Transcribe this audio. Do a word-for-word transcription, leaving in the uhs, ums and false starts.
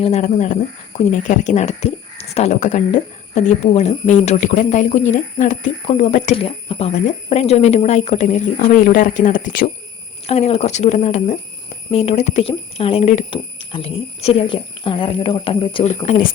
ഞങ്ങൾ നടന്ന് നടന്ന് കുഞ്ഞിനെയൊക്കെ ഇറക്കി നടത്തി സ്ഥലമൊക്കെ കണ്ട് പതിയെ പോവാണ്. മെയിൻ റോട്ടിൽ കൂടെ എന്തായാലും കുഞ്ഞിനെ നടത്തി കൊണ്ടുപോകാൻ പറ്റില്ല. അപ്പോൾ അവന് ഒരു എൻജോയ്മെൻറ്റും കൂടെ ആയിക്കോട്ടെ എന്ന് കരുതി ആ വഴിയിലൂടെ ഇറക്കി നടത്തിച്ചു. അങ്ങനെ ഞങ്ങൾ കുറച്ച് ദൂരം നടന്ന് മെയിൻ റോഡ് എത്തിപ്പിക്കും ആളെ അങ്ങോട്ട് എടുത്തു. അല്ലെങ്കിൽ ശരിയാവില്ല, ആളെ ഇറങ്ങി ഒരു ഓട്ടം വെച്ച് കൊടുക്കും. അങ്ങനെ.